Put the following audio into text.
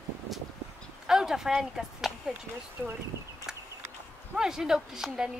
Au utafanya nikasirike juu ya story. Mbona shinda ukishinda ni.